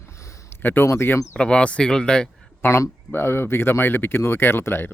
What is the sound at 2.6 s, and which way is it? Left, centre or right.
Speech, left.